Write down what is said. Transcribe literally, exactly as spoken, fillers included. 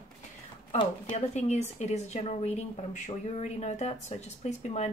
Oh, the other thing is, it is a general reading, but I'm sure you already know that, so just please be mindful.